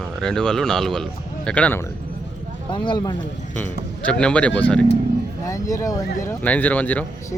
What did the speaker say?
రెండు వాళ్ళు, నాలుగు వాళ్ళు. ఎక్కడన్నా మనది? పాన్గల్ మండలం. చెప్పు, నెంబర్ చెప్పు ఒకసారి. 9010. 9010.